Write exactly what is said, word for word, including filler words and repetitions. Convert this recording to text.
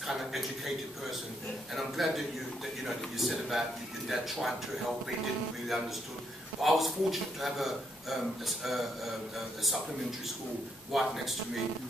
Kind of educated person, and I'm glad that you that you know that you said about your dad trying to help, but he didn't really understood. But I was fortunate to have a, um, a, a, a, a supplementary school right next to me.